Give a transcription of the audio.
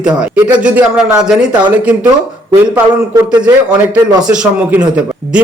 হয়। এটা যদি আমরা না জানি তাহলে কিন্তু কোয়েল পালন করতে যেয়ে অনেকটাই লসের সম্মুখীন হতে পারে।